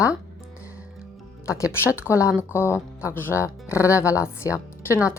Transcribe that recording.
Takie przedkolanko, także rewelacja. Czy na